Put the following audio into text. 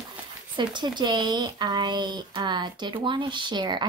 So today I did want to share.